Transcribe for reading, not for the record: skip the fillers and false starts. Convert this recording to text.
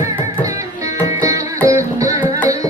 (no speech)